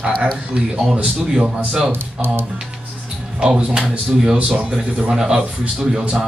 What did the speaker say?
I actually own a studio myself. Always 100 Studios, so I'm gonna give the runner up free studio time.